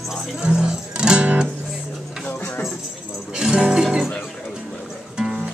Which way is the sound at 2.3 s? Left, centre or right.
Left.